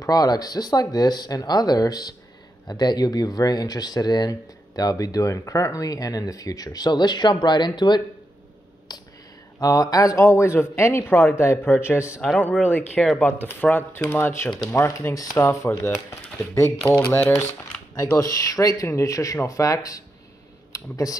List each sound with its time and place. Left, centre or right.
0.0 s speech: left
9.6 s speech: left
12.4 s speech: left
17.0 s speech: left
18.1 s speech: left